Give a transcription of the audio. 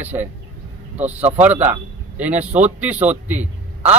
છે, તો સફળતા એને શોધતી શોધતી આ.